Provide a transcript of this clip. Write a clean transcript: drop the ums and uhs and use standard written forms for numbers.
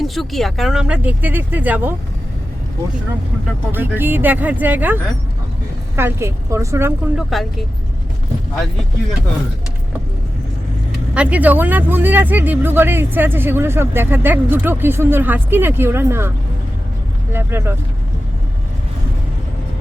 তিনসুকিয়া, কারণ আমরা দেখতে দেখতে যাব। পরশুরাম কুণ্ড কবে কি কি দেখার জায়গা? হ্যাঁ, কালকে পরশুরাম কুণ্ড কালকে। আজকে কি দেখা হবে? আজকে জগন্নাথ মন্দির আছে, ডিব্রুগড়ের ইচ্ছা আছে, সেগুলো সব দেখা। দেখ দুটো কি সুন্দর হাস্কি নাকি ওরা, না ল্যাব্রাডর।